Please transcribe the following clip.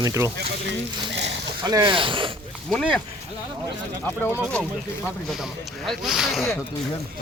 મિત્રો. અને મુની, આપણે ઓમાં શું આવશે 35 કટામાં?